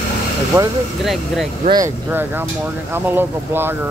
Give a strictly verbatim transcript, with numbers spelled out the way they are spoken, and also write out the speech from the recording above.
Like, what is it? Greg, Greg. Greg, Greg, I'm Morgan. I'm a local blogger.